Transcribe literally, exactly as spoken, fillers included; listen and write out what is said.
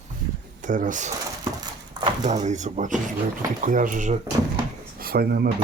Teraz dalej zobaczyć, bo ja tutaj kojarzę, że fajne meble.